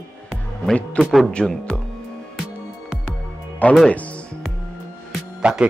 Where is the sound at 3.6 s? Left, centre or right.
Left.